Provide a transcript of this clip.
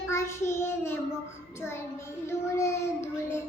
ভাসিয়ে দেব, চলবে দূরে দূরে।